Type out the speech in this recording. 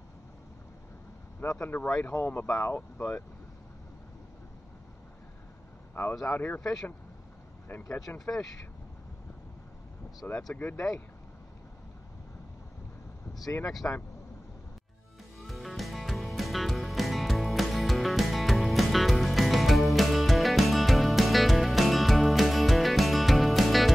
Nothing to write home about, but I was out here fishing and catching fish. So that's a good day. See you next time.